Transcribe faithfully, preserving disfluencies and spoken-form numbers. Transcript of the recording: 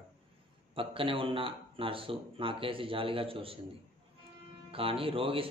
పక్కనే ఉన్న నర్సు నాకేసి జాలిగా చూసింది. కానీ రోగి.